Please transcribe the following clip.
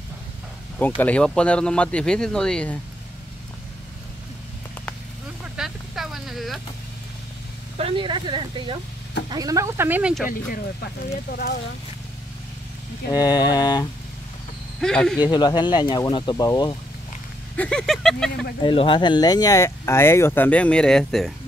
Con que les iba a poner uno más difícil, no dije. Lo importante es que está bueno el elote. Pero ni gracias, la gente y yo. Ay, no me gusta a mí, Mencho. Qué ligero de paso. Estoy atorado, ¿verdad? Aquí se lo hacen leña, bueno, estos babosos. Miren, los hacen leña a ellos también, mire este.